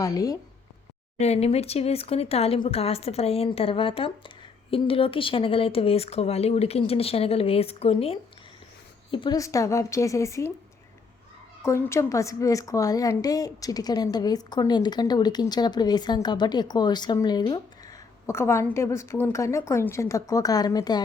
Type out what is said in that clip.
ఎండుమిర్చి వేసుకొని తాలింపు కాస్త ఫ్రై అయిన తర్వాత ఇందులోకి శనగలు అయితే వేసుకోవాలి. ఉడికించిన శనగలు వేసుకొని ఇప్పుడు స్టవ్ ఆఫ్ చేసేసి కొంచెం పసుపు వేసుకోవాలి. అంటే చిటికెడంత వేసుకోండి, ఎందుకంటే ఉడికించేటప్పుడు వేసాం కాబట్టి ఎక్కువ అవసరం లేదు. ఒక 1 టేబుల్ స్పూన్ కన్నా కొంచెం తక్కువ కారం అయితే.